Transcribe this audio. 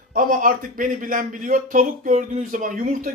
Ama artık beni bilen biliyor. Tavuk gördüğünüz zaman, yumurta